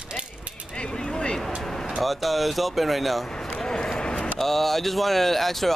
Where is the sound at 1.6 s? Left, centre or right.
Centre.